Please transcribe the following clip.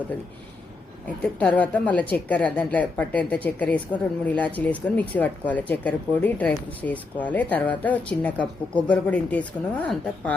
అయితే తర్వాత మళ్ళీ చక్కెర దాంట్లో పట్టేంత చక్కెర వేసుకొని 2-3 ఇలాచీలు వేసుకొని మిక్సీ పట్టుకోవాలి. చక్కెర పొడి, డ్రై ఫ్రూట్స్ వేసుకోవాలి. తర్వాత చిన్న కప్పు కొబ్బరి పొడి ఎంత వేసుకున్నామో అంత.